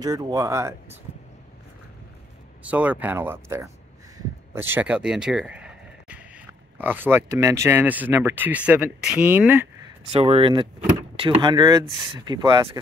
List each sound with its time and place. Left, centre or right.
0.0 s speech: centre
2.6 s speech: centre
10.1 s speech: right